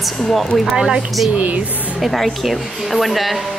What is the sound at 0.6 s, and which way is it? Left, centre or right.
Speech, centre.